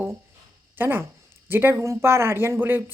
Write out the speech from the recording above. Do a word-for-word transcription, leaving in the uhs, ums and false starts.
তাই না? যেটা রুম্পা আর আরিয়ান বলে।